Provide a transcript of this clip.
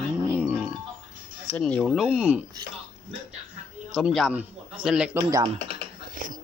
เส้นเหนียวนุ่ม ต้มยำ เส้นเล็กต้มยำ